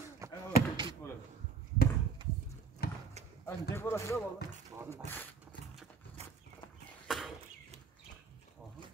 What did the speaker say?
Ana ketib boradi. Ana ketib borasizlar, bola.